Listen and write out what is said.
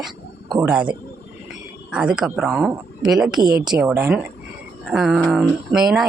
கூடாது. அதுக்கப்புறம் விளக்கு ஏற்றியவுடன் மெயினாக.